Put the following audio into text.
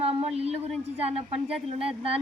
మా అమ్మ వాళ్ళ ఇల్లు గురించి చాలా పంచాయతీలు ఉన్నాయి. దాని.